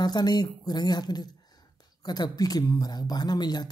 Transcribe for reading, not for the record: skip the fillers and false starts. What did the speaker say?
आता नहीं, रंगे हाथ में कहता पी के मरा, बहाना मिल जाता।